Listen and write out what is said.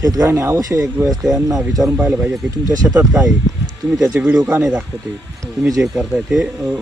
शेतकऱ्यांनी अवश्य एक वेळेस त्यांना विचारून पाहिलं पाहिजे की तुमच्या शेतात काय आहे, तुम्ही त्याचे व्हिडिओ का नाही दाखवते, तुम्ही जे करताय ते.